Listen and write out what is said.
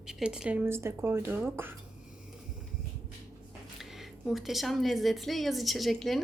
Pipetlerimizi de koyduk. Muhteşem lezzetli yaz içeceklerini.